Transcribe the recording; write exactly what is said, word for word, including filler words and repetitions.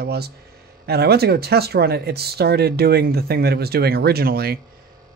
Was. And I went to go test run it, it started doing the thing that it was doing originally.